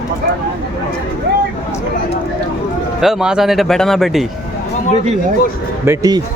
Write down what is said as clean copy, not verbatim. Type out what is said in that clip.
মাছ এটা বেটা না বেটি? বেটি। বেটি।